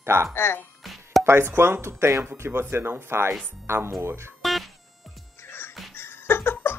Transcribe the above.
Tá. É. Faz quanto tempo que você não faz amor?